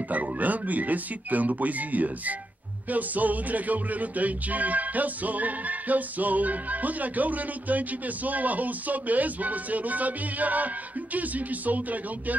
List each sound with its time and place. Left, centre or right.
0.1 s music: right